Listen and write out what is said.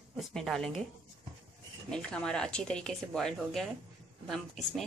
उसमें डालेंगे। मिल्क हमारा अच्छी तरीके से बॉयल हो गया है। अब हम इसमें